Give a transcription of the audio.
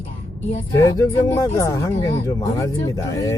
제주 경마가 한경주 많아집니다.